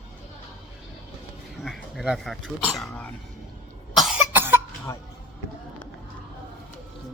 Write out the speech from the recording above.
อ่ะเดี๋ยวเราถอดชุดก่อน ถอย